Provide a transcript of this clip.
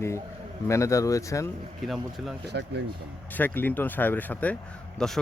Manager রয়েছেন, কি নাম বলছিলাম? শেখ লিন্টন। শেখ লিন্টন সাহেবের সাথে। দর্শক।